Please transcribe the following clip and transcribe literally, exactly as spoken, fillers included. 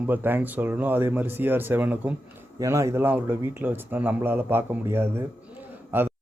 ரொம்ப thanks சொல்லணும். அதே மாதிரி சிஆர் செவனுக்கும். ஏன்னா இதெல்லாம் அவரோட வீட்டில் வச்சு தான் நம்மளால் பார்க்க முடியாது. அது.